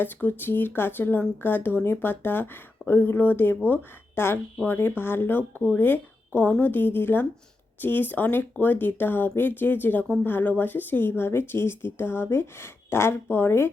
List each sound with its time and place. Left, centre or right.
0.0 s speech: left